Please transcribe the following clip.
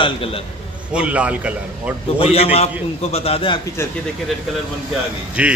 लाल colour, full लाल colour. और तो भैया हम आप उनको बता दें, आपकी चरखी देखिए रेड कलर बन के आ गई। जी।